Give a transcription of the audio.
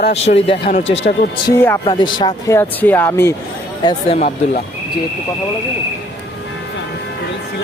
সরাসরি দেখানোর চেষ্টা করছি, আপনাদের সাথে আছি আমি SM Abdullah. জি, একটু কথা বলা যাবে?